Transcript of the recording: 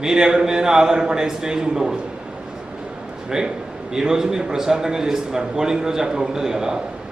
మీరు ఎవరి మీద ఆధారపడే స్టేజ్ ఉండకూడదు, రైట్? ఈరోజు మీరు ప్రశాంతంగా చేస్తున్నారు, పోలింగ్ రోజు అట్లా ఉండదు కదా.